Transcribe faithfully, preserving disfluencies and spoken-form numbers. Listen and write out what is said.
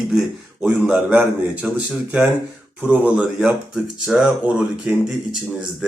Gibi oyunlar vermeye çalışırken provaları yaptıkça o rolü kendi içinizde.